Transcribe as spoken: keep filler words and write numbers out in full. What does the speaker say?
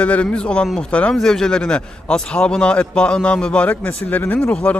Olan muhterem zevcelerine, ashabına, etbaına, mübarek nesillerinin ruhlarına.